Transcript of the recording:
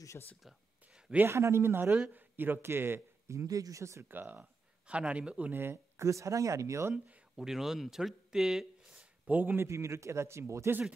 주셨을까? 왜 하나님이 나를 이렇게 인도해 주셨을까? 하나님의 은혜, 그 사랑이 아니면 우리는 절대 복음의 비밀을 깨닫지 못했을.